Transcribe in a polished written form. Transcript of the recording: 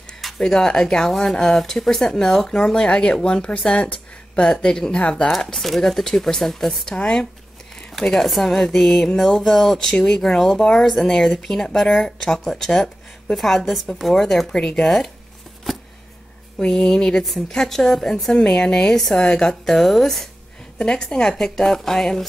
We got a gallon of 2% milk. Normally I get 1%, but they didn't have that, so we got the 2% this time. We got some of the Millville Chewy granola bars, and they are the peanut butter chocolate chip. We've had this before. They're pretty good. We needed some ketchup and some mayonnaise, so I got those. The next thing I picked up, I am